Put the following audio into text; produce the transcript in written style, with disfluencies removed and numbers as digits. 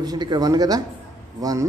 ఇక్కడ 1 కదా, 1.